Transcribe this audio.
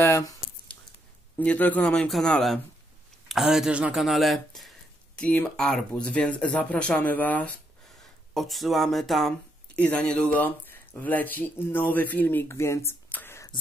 Nie tylko na moim kanale, ale też na kanale Team Arbuz, więc zapraszamy Was, odsyłamy tam i za niedługo wleci nowy filmik, więc.